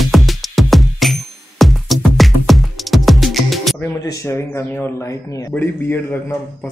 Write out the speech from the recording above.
अभी मुझे शेविंग करनी है और लाइट नहीं है। बड़ी बीयर्ड रखना।